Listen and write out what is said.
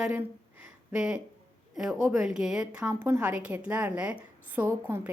Ve o bölgeye tampon hareketlerle soğuk kompresyon.